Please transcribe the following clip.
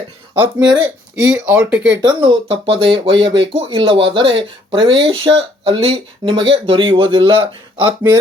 ಆತ್ಮೀಯರೇ, ಈ ಹಾಲ್ ಟಿಕೆಟನ್ನು ತಪ್ಪದೇ ಒಯ್ಯಬೇಕು. ಇಲ್ಲವಾದರೆ ಪ್ರವೇಶ ಅಲ್ಲಿ ನಿಮಗೆ ದೊರೆಯುವುದಿಲ್ಲ. ಆತ್ಮೀಯರೇ.